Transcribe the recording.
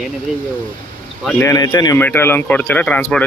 ಏನಿದ್ರೆ ಇದು. ಇಲ್ಲೇನೈತೆ, ನೀವು ಮೆಟೀರಿಯಲ್ ಒಂದು ಕೊಡ್ತೀರಾ, ಟ್ರಾನ್ಸ್ಪೋರ್ಟೇಷನ್.